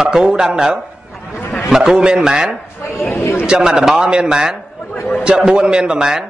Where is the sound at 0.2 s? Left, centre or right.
Centre.